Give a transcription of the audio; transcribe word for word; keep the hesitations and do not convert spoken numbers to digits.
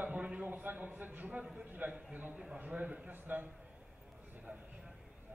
Pour le numéro cinquante-sept, Jouma du Petit Lac, présenté par Joël Castin. Sénac.